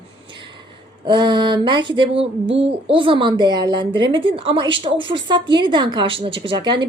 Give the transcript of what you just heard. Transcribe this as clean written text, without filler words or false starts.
Belki de bu o zaman değerlendiremedin ama işte o fırsat yeniden karşına çıkacak. Yani.